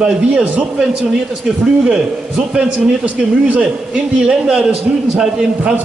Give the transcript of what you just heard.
Weil wir subventioniertes Geflügel, subventioniertes Gemüse in die Länder des Südens halt eben transportieren.